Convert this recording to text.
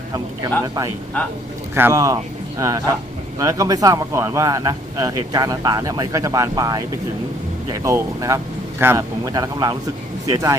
ทำกิจกรรมนั้นไป ครับ ก็ ครับตอนนั้นก็ไม่ทราบมาก่อนว่านะเหตุการณ์ต่างๆเนี่ยมันก็จะบานปลายไปถึงใหญ่โตนะครับ ครับ ผมกับอาจารย์กำลังรู้สึกเสียใจ